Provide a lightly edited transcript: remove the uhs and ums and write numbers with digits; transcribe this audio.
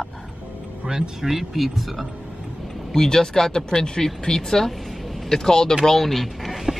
Prince Street Pizza. We just got the Prince Street Pizza. It's called the Roni.